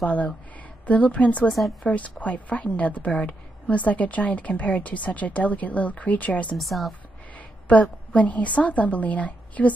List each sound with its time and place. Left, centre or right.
0.0 s a woman's voice: left
6.5 s a woman's voice: centre
7.6 s a woman's voice: left